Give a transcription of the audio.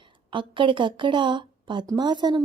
అక్కడికక్కడ పద్మాసనం.